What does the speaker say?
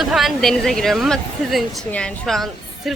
Hemen denize giriyorum ama sizin için yani şu an sırf.